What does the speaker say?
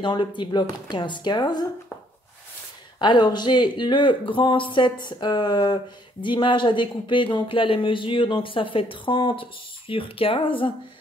Dans le petit bloc 15-15. Alors, j'ai le grand set d'images à découper. Donc là, les mesures, donc ça fait 30 sur 15.